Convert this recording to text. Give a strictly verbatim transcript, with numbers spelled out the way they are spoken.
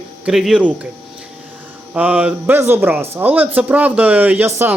криві руки. А, без образ. Але це правда, я сам.